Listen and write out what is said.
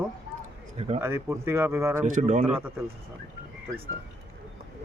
అది పూర్తిగా వివరం తర్వాత తెలుస్తాం.